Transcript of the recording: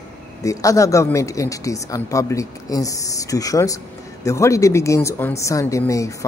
The other government entities and public institutions, the holiday begins on Sunday, May 1st.